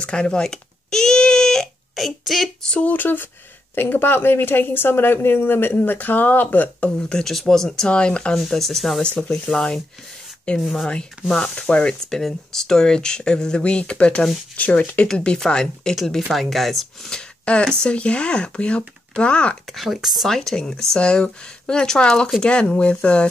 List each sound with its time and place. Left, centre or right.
0.0 s a sound: centre
2.8 s speech: left
7.0 s speech: centre
8.4 s speech: centre
9.0 s speech: centre
16.0 s speech: centre
17.1 s speech: centre
19.6 s speech: centre